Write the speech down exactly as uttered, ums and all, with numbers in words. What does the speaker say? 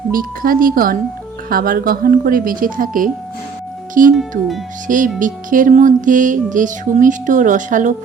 বৃক্ষাদিগণ খাবার গ্রহণ করে বেঁচে থাকে, কিন্তু সেই বৃক্ষের মধ্যে যে সুমিষ্ট রসালো।